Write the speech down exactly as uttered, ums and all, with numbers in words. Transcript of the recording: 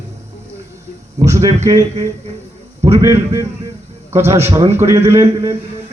বসুদেবকে পূর্বের কথা স্মরণ করিয়ে দিলেন।